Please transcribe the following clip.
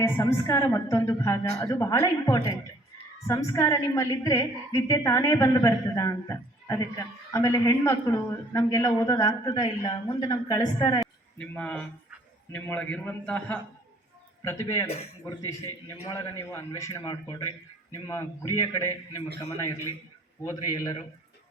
ಸಂಸ್ಕಾರ ಮತ್ತೊಂದು ಭಾಗ, ಅದು ಬಹಳ ಇಂಪಾರ್ಟೆಂಟ್. ಸಂಸ್ಕಾರ ನಿಮ್ಮಲ್ಲಿದ್ದರೆ ವಿದ್ಯೆ ತಾನೇ ಬಂದು ಬರ್ತದ ಅಂತ. ಅದಕ್ಕೆ ಆಮೇಲೆ ಹೆಣ್ಮಕ್ಳು ನಮಗೆಲ್ಲ ಓದೋದಾಗ್ತದ ಇಲ್ಲ, ಮುಂದೆ ನಮ್ಗೆ ಕಳಿಸ್ತಾರ. ನಿಮ್ಮೊಳಗಿರುವಂತಹ ಪ್ರತಿಭೆಯನ್ನು ಗುರುತಿಸಿ ನಿಮ್ಮೊಳಗೆ ನೀವು ಅನ್ವೇಷಣೆ ಮಾಡಿಕೊಳ್ರಿ. ನಿಮ್ಮ ಗುರಿಯ ಕಡೆ ನಿಮ್ಮ ಗಮನ ಇರಲಿ. ಓದ್ರಿ ಎಲ್ಲರೂ.